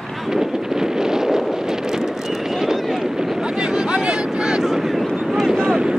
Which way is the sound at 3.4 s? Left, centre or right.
Right.